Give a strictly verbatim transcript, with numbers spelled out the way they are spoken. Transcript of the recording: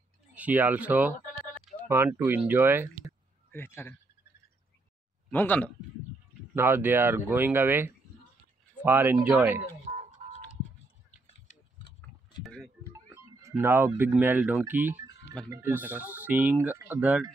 She also want to enjoy. Now they are going away for enjoy. Now big male donkey is seeing other.